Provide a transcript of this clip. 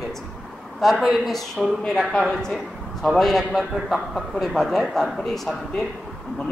গেছে। তারপরে এনে শোরুমে রাখা হয়েছে, সবাই একবার করে টক টক করে বাজায়। তারপরে এই সাধুদের মনে।